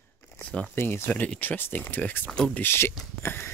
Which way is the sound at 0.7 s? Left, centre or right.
Left.